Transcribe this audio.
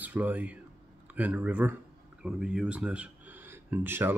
Fly in a river. Going to be using it in shallow.